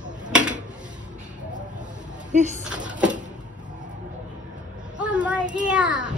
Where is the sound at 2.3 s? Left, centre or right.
Right.